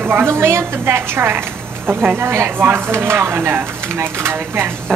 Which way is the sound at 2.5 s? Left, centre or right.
Right.